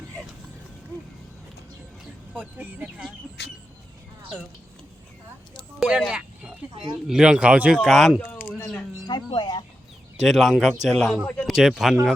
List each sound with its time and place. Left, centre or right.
2.4 s speech: right
5.8 s speech: centre
7.8 s a man's voice: centre
8.3 s a sound: left
9.0 s speech: left
10.2 s a man's voice: centre